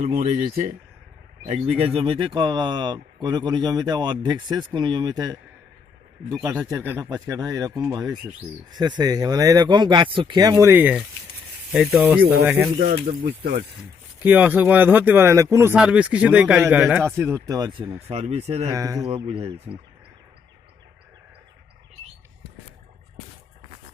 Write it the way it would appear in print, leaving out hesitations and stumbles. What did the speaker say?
মরে গেছে। এক বিঘা জমিতে কোনো কোনো জমিতে অর্ধেক শেষ, কোনো জমিতে 2 কাঠা, 4 কাঠা, 5 কাঠা এরকম ভাবে শেষ হয়ে গেছে। শেষ হয়ে গেছে, মানে এরকম গাছ শুকিয়ে মরে যায়, এই তো অবস্থা দেখেন। অসুবিধা বুঝতে পারছি না। কি অসুখ মানে ধরতে পারে না, কোনো সার্ভিস কিছুতেই কাজ করে না। চাষি ধরতে পারছে না, সার্ভিসের কিছু বোঝা যাচ্ছে না।